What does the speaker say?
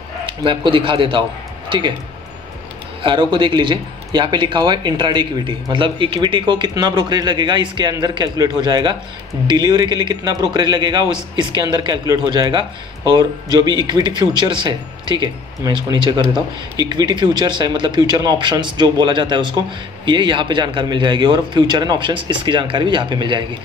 मैं आपको दिखा देता हूँ, ठीक है। एरो को देख लीजिए, यहाँ पे लिखा हुआ है इंट्राडे इक्विटी, मतलब इक्विटी को कितना ब्रोकरेज लगेगा इसके अंदर कैलकुलेट हो जाएगा, डिलीवरी के लिए कितना ब्रोकरेज लगेगा उस इसके अंदर कैलकुलेट हो जाएगा, और जो भी इक्विटी फ्यूचर्स है, ठीक है, मैं इसको नीचे कर देता हूँ, इक्विटी फ्यूचर्स है मतलब future and options जो बोला जाता है उसको, ये यहाँ पे जानकारी मिल जाएगी, और future and options इसकी जानकारी भी यहाँ पे मिल जाएगी।